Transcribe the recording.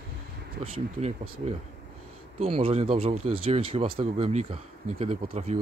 Coś im tu nie pasuje. Tu może niedobrze, bo tu jest 9 chyba z tego gołębnika. Niekiedy potrafiły.